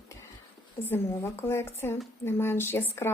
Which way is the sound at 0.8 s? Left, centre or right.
Left.